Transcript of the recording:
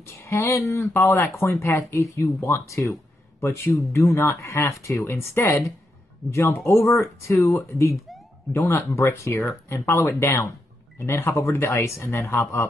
Can follow that coin path if you want to, but you do not have to. Instead, jump over to the donut brick here and follow it down, and then hop over to the ice, and then hop up.